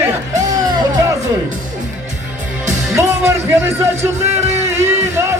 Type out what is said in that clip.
Показуй! Номер 54 і наш.